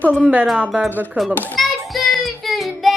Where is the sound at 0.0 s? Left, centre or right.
Left.